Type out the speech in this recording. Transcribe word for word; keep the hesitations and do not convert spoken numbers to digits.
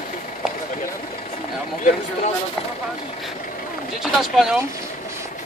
Ja mogę się zaraz zaprowadzić. Gdzie ci dać panią?